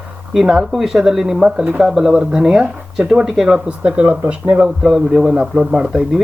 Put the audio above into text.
ಈ ನಾಲ್ಕು ವಿಷಯದಲ್ಲಿ ನಿಮ್ಮ ಕಲಿಕಾ ಬಲವರ್ಧನೆಯ ಚಟುವಟಿಕೆಗಳ ಪುಸ್ತಕಗಳ ಪ್ರಶ್ನೆಗಳ ಉತ್ತರಗಳ ವಿಡಿಯೋಗಳನ್ನು ಅಪ್ಲೋಡ್ ಮಾಡ್ತಾ ಇದ್ದೀವಿ.